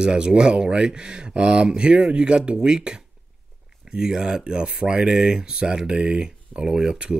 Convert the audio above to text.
as well, right? Here you got the week. You got Friday, Saturday, all the way up to